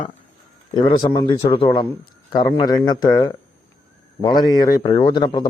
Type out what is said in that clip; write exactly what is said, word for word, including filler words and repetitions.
ഇവരെ സംബന്ധിച്ചിടത്തോളം കർമ്മരംഗത്ത് വളരെയേറെ പ്രയോജനപ്രദം.